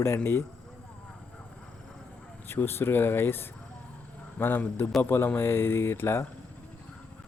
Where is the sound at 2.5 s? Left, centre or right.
Left.